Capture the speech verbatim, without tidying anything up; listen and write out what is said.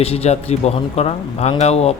বেশি যাত্রী বহন করা, ভাঙা ও।